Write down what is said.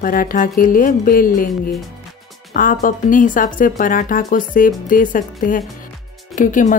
पराठा के लिए बेल लेंगे। आप अपने हिसाब से पराठा को शेप दे सकते हैं, क्योंकि।